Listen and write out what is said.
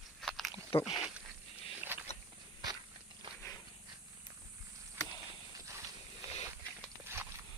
Tu.